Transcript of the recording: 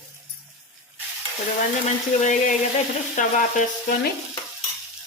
ఇప్పుడు ఇవన్నీ మంచిగా వేగాయి కదా. ఇప్పుడు స్టవ్ ఆపేసుకొని.